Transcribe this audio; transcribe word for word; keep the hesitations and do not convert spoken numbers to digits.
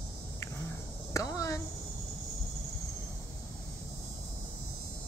Go on. Go on.